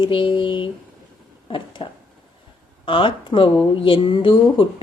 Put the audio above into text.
ರೇ. ಅರ್ಥ: ಆತ್ಮವು ಎಂದೂ ಹುಟ್ಟು.